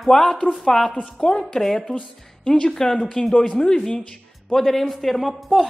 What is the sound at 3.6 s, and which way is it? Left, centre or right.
Speech, left.